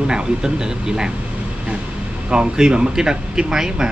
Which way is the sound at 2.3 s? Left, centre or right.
Right.